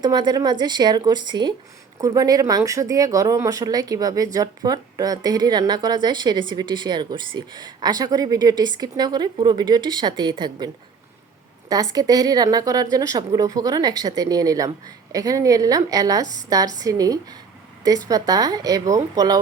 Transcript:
তোমাদের মাঝে শেয়ার করছি কুরবানির মাংস দিয়ে গরম মশলায় কীভাবে ঝটপট তেহরি রান্না করা যায় সেই রেসিপিটি শেয়ার করছি। আশা করি ভিডিওটি স্কিপ না করে পুরো ভিডিওটির সাথেই থাকবেন। তা আজকে তেহরি রান্না করার জন্য সবগুলো উপকরণ একসাথে নিয়ে নিলাম। এখানে নিয়ে নিলাম এলাচ, দারচিনি, তেজপাতা এবং পোলাও।